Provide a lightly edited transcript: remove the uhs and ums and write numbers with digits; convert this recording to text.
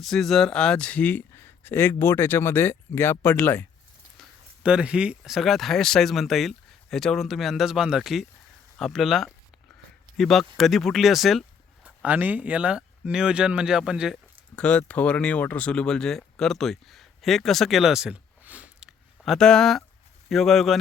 जर आज ही एक बोट याच्यामध्ये गॅप पडला आहे, तर ही सगळ्यात हायेस्ट साईज म्हणता येईल. याच्यावरून तुम्ही अंदाज बांधा की आपल्याला ही बाग कधी फुटली असेल आणि याला नियोजन म्हणजे आपण जे खत, फवारणी, वॉटर सोल्युबल जे करतोय, हे कसं केलं असेल. आता योगायोगाने.